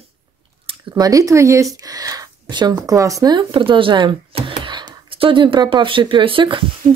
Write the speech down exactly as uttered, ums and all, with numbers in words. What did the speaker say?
Тут молитва есть. В общем, классная. Продолжаем. сто один пропавший песик.